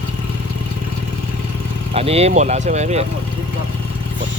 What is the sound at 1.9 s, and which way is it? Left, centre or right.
Speech, centre.